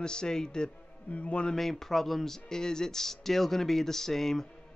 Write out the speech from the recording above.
To say the one of the main problems is it's still going to be the same.